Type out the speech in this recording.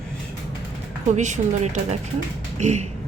খুবই সুন্দর এটা দেখেন।